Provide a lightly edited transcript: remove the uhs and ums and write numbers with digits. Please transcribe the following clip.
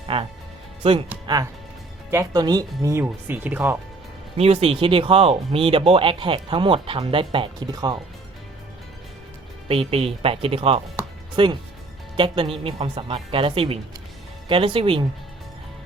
อ่ะ ซึ่ง อ่ะ แจ็คตัวนี้มีอยู่4 critical มีอยู่4 critical มี double attack ทั้งหมดทำได้8 critical ตีตี8 critical ซึ่งแจ็คตัวนี้มีความสามารถ Galaxy Wing Galaxy Wing.